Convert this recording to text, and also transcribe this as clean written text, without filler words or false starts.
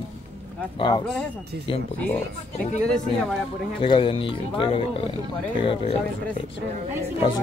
Vals, tiempo, sí, es que yo decía, vaya, por ejemplo, entrega de anillo, entrega de cadena, entrega de regalo, sorpresa.